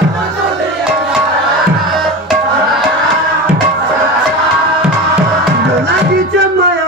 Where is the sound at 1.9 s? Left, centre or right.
Centre.